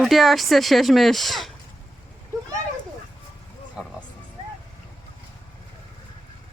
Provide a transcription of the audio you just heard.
উঠে আসছে শেষমেশ। ছাড়ো আস্তে আস্তে।